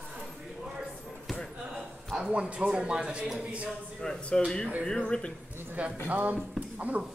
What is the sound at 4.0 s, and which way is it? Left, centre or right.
Speech, centre.